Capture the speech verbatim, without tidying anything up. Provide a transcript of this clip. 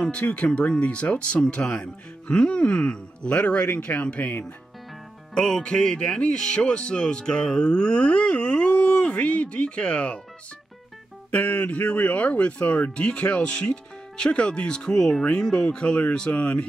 Two can bring these out sometime. Hmm, letter writing campaign. Okay, Danny, show us those groovy decals. And here we are with our decal sheet. Check out these cool rainbow colors on